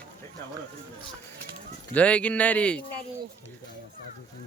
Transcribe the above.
Jay Girnari.